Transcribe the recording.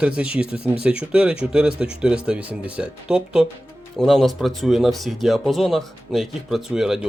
36 174, 400, 480. Тобто вона у нас працює на всіх діапазонах, на яких працює.